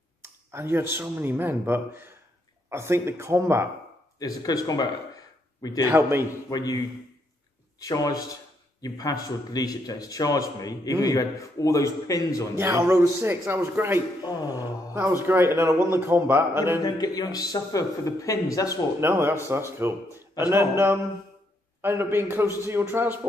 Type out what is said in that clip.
And you had so many men, but I think the combat There's a close combat we did. Helped me. When you charged, you passed your leadership test, charged me, even though you had all those pins on you. Yeah, I rolled a 6. That was great. Oh. That was great. And then I won the combat. And then you don't suffer for the pins. That's what. No, that's cool. That's and then I ended up being closer to your transport.